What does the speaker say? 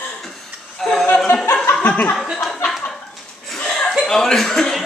I wanna.